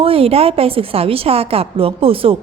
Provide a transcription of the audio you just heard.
้ยได้ไปศึกษาวิชากับหลวงปู่สุข